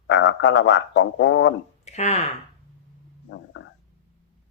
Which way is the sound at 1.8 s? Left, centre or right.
Left.